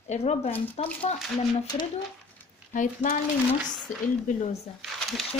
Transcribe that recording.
الربع مطبق لما افرده هيطلع لي نص البلوزة.